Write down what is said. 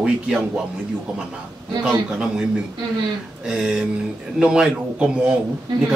Wĩkĩa ngũa mũithi ũkoma na mũkau kana mũĩmĩu. No mwaĩle ũkoma ũu, nĩ